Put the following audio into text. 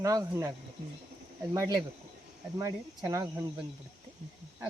ಚೆನ್ನಾಗಿ ಹಣ್ಣಾಗಬೇಕು, ಅದು ಮಾಡಲೇಬೇಕು. ಅದು ಮಾಡಿದರೆ ಚೆನ್ನಾಗಿ ಹಣ್ಣು ಬಂದುಬಿಡುತ್ತೆ. ಆ.